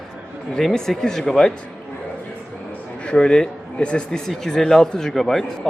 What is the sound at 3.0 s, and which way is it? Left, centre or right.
A man's voice, centre.